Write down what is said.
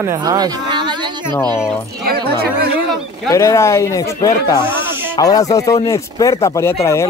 Manejar. No, no. Pero era inexperta. Ahora sos toda una experta para ir a traerla.